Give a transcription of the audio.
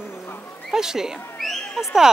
Пошли.